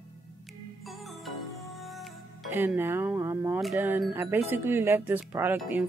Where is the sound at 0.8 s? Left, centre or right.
Centre.